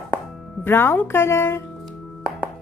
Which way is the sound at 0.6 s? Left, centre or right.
Left.